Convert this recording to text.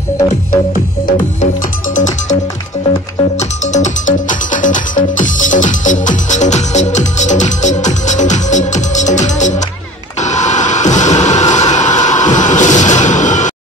(no speech)